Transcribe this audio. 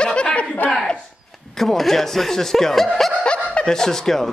Now pack your bags. Come on, Jess, let's just go. Let's just go.